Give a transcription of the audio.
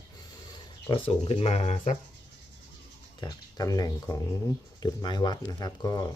ก็สูงขึ้นมาสัก จากตำแหน่งของจุดไม้วัดนะครับ ก็